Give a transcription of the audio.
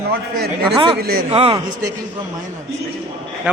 Not fair. मेरे से भी ले रहे हैं। He's taking from mine also.